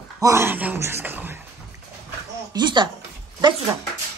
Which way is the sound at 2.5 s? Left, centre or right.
Centre.